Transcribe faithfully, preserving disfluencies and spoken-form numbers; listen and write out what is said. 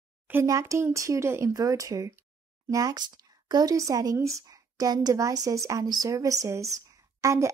Connecting to the inverter. Next, go to Settings, then Devices and Services, and